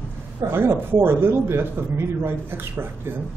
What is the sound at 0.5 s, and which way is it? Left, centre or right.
A man's voice, right.